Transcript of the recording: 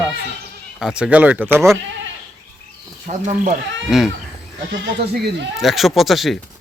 আছে। আচ্ছা, গেল এটা। তারপর? 7 নাম্বার। 185 কেজি। 185।